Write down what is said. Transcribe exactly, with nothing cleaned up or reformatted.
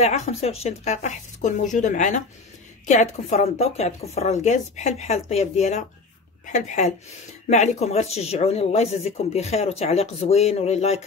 خمسة وعشرين دقيقة حتى تكون موجودة معنا. كي عندكم فران الضو كي عندكم فران الغاز، بحال بحال الطياب ديالها بحال بحال. ما عليكم غير تشجعوني، الله يجازيكم بخير، وتعليق زوين و like.